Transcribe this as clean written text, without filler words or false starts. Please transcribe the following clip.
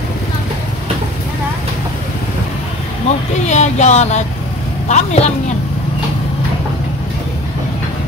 Một cái giò là 85.000.